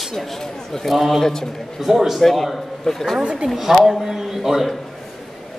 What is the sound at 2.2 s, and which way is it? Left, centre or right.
Speech, centre.